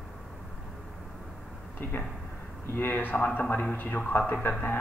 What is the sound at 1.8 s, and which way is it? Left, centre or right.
A man's voice, left.